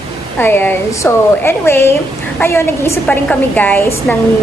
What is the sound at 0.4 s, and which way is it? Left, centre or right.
A woman's voice, centre.